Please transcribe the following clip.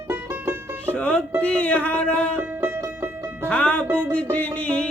শক্তি হারা ভাবুক যিনি।